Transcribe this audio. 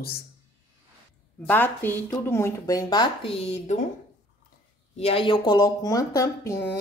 Bati tudo muito bem batido. E aí eu coloco uma tampinha.